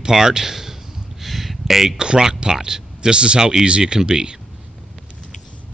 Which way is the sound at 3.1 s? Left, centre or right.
Right.